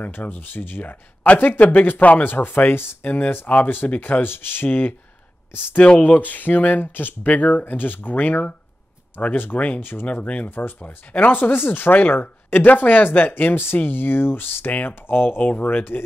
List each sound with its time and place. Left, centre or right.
0.0 s speech: left
3.0 s speech: left
5.8 s speech: left
10.2 s speech: left